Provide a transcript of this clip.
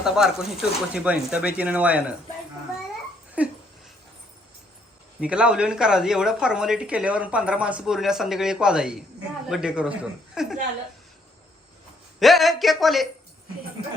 आता बारकोशनी चुरकोशनी बहीण तब्येतीनं आणि वयानं मी का लावली आणि करायचं एवढं फॉर्मॅलिटी केल्यावर 15 माणसं बोलल्या, संध्याकाळी 1 वाजाई बड्डे करोस तर. ए ए, केक वाले.